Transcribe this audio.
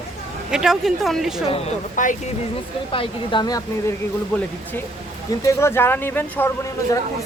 এটাও কিন্তু অনলি 70। পাইকারি বিজনেস করি, পাইকারি দামে আপনাদেরকে এগুলো বলে দিচ্ছি। কিন্তু এগুলো যারা নেবেন, সর্বনিম্ন যারা।